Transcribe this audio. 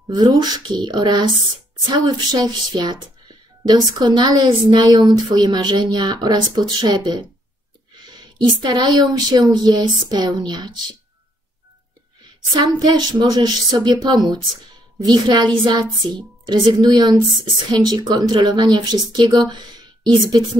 Wróżki oraz cały wszechświat doskonale znają Twoje marzenia oraz potrzeby i starają się je spełniać. Sam też możesz sobie pomóc w ich realizacji, rezygnując z chęci kontrolowania wszystkiego i zbytniego.